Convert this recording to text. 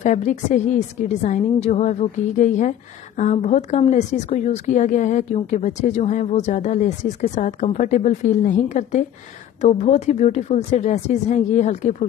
Fabric से ही इसकी designing जो है वो की गई है। बहुत कम लेसिस को यूज़ किया गया है क्योंकि बच्चे जो हैं वो ज़्यादा लेसिस के साथ कंफर्टेबल फील नहीं करते। तो बहुत ही ब्यूटीफुल से ड्रेसेस हैं ये, हल्के फुल्के।